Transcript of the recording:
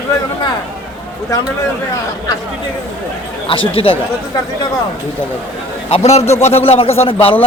68 টাকা, 2 টাকা। আপনার তো কথাগুলো আমার কাছে অনেক ভালো।